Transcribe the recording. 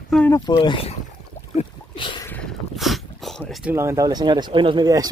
Ay, no puedo. Joder, stream lamentable, señores. Hoy no es mi día de.